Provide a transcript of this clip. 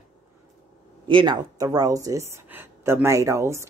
You know, the roses, the tomatoes.